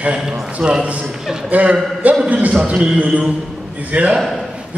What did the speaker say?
So I say, let me give Mr. Tony Lolo is here.